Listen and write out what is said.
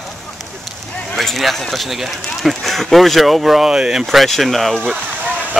Wait, can you ask that question again? What was your overall impression?